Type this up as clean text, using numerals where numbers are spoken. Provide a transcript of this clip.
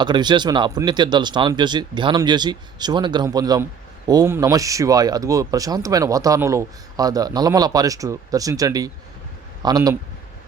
అక్కడ విశేషమైన ఆ పుణ్యతీర్థాలు స్నానం చేసి ధ్యానం చేసి శివానుగ్రహం పొందుదాం. ఓం నమః శివాయ. అదిగో ప్రశాంతమైన వాతావరణంలో ఆ నల్లమల ఫారెస్ట్ దర్శించండి, ఆనందం.